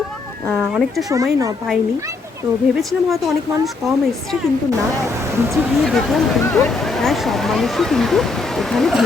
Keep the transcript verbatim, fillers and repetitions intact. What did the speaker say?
অনেকটা সময় ন পাইনি। তো ভেবেছিলাম হয়তো অনেক মানুষ কম এসছে, কিন্তু না, বিচে গিয়ে দেখলাম কিন্তু প্রায় সব মানুষই কিন্তু ওখানে।